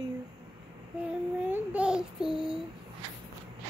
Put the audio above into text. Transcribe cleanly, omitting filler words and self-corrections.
Mama Daisy.